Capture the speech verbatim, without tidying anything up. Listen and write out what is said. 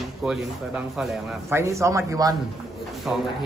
โกลิมเคยบังข้อแหลมครับ ไฟต์นี้ซ้อมมากี่วัน สองอาทิตย์.